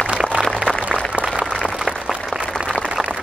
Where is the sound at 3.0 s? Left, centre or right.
Centre.